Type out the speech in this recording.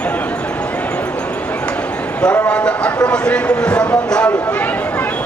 తర్వాత అక్రమ స్త్రీ పురుష సంబంధాలు.